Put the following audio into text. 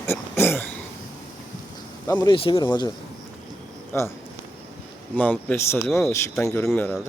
Ben burayı seviyorum hacı. Ha. Mahmut Bey Stadyumu ama ışıktan görünmüyor herhalde.